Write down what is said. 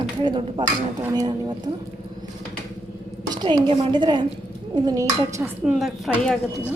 ಅಂಥೇಳಿ ದೊಡ್ಡ ಪಾತ್ರೆನ ತೊಗೊಂಡು ನಾನು ಇವತ್ತು. ಇಷ್ಟೇ ಹಿಂಗೆ ಮಾಡಿದರೆ ಇದು ನೀಟಾಗಿ ಚಂದಾಗಿ ಫ್ರೈ ಆಗುತ್ತೆ ಇದು.